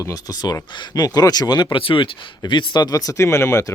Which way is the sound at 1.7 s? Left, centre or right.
Left.